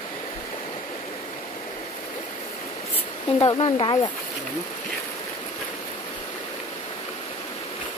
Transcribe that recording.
Hiện đâu nó đã rồi.